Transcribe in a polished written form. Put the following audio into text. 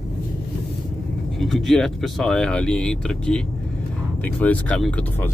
Direto o pessoal erra ali, entra aqui. Tem que fazer esse caminho que eu tô fazendo.